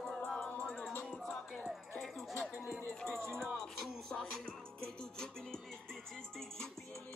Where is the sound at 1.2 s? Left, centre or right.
Centre.